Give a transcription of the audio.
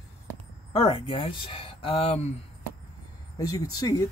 All right, guys. As you can see,